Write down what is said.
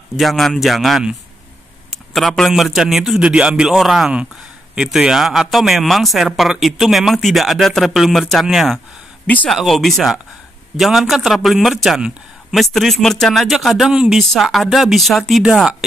Jangan-jangan traveling merchant itu sudah diambil orang itu ya, atau memang server itu memang tidak ada traveling merchantnya. Bisa kok, bisa. Jangankan traveling merchant, misterius merchant aja kadang bisa ada, bisa tidak.